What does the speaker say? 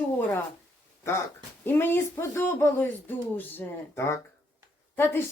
Вчора. Так, І мені сподобалось дуже. Так. Та ти.